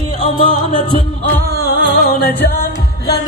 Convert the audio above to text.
Omonatim onajon.